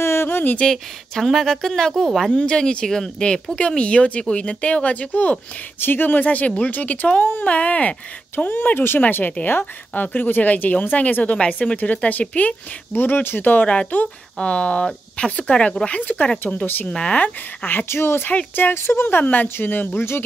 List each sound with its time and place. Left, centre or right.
0.0 s a sound: left
0.6 s a woman's voice: centre
2.3 s speech: centre
5.8 s speech: left
7.4 s speech: left
8.3 s speech: left
12.9 s speech: left
13.7 s speech: left
17.8 s speech: left
18.6 s speech: left
19.9 s speech: left